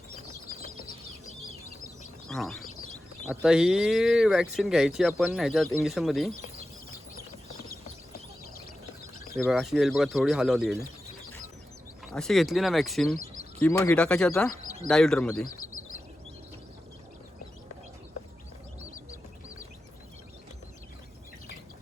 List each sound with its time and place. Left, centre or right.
2.2 s speech: centre
9.3 s speech: centre
12.1 s speech: centre
15.4 s bird: left